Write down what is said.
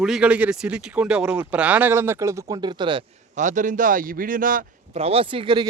ಸುಳಿಗಳಿಗೆ ಸಿಲುಕಿಕೊಂಡು ಅವರವರ ಪ್ರಾಣಗಳನ್ನು ಕಳೆದುಕೊಂಡಿರ್ತಾರೆ. ಆದ್ದರಿಂದ ಈ ವಿಡಿಯೋನ ಪ್ರವಾಸಿಗರಿಗೆ.